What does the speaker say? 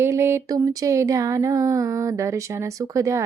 केले तुमचे ध्यान, दर्शन सुख द्या.